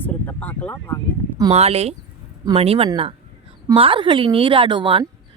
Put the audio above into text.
பார்க்கலாம் வாங்க. மாலே மணிவண்ணா, மார்கழி நீராடுவான்.